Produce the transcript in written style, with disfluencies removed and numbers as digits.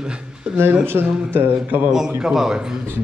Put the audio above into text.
Najlepsze no, te kawałki. Mam kawałek.